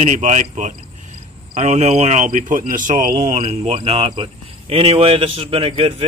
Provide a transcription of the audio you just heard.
Minibike, but I don't know when I'll be putting this all on and whatnot. But anyway, this has been a good video.